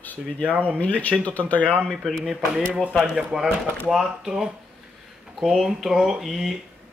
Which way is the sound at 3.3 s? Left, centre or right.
Centre.